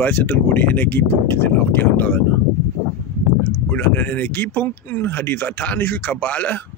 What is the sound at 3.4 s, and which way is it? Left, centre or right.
Speech, left.